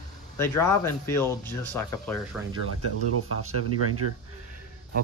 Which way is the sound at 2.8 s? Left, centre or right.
Right.